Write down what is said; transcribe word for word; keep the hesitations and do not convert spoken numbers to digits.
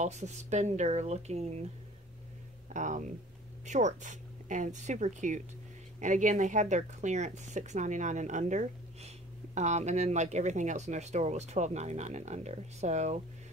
Suspender looking um, shorts, and super cute. And again, they had their clearance six ninety-nine and under. Um, and then like everything else in their store was twelve ninety-nine and under. So.